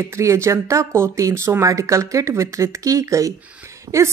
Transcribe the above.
क्षेत्रीय जनता को 300 medical kit वितरित की गई। इस